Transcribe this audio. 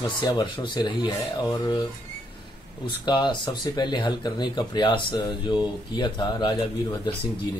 समस्या वर्षों से रही है और उसका सबसे पहले हल करने का प्रयास जो किया था राजा वीरभद्र सिंह जी ने।